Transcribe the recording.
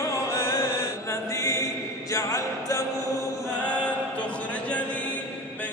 الذي جعلته أن تخرجني.